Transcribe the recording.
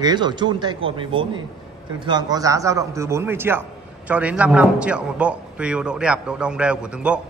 Ghế rổ chun tay cột 14 thì thường thường có giá dao động từ 40 triệu cho đến 55 triệu một bộ, tùy vào độ đẹp, độ đồng đều của từng bộ.